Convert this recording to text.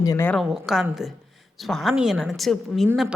கொஞ்ச நேரம் உட்காந்து சுவாமியை நினச்சி விண்ணப்ப.